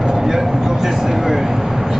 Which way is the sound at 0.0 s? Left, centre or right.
Centre.